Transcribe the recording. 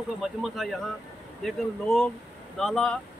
का मजमा था यहाँ, लेकिन लोग नाला।